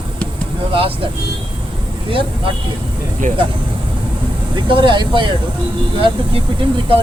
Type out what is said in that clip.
You have asked that. Clear? Not clear? Clear. Recovery అయిపోయాడు. You have to keep it in recovery.